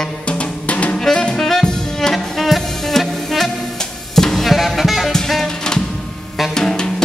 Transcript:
(no speech)